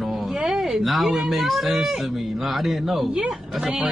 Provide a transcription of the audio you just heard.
on. Yes. Now it makes sense to me. No, I didn't know. Yeah. That's the first.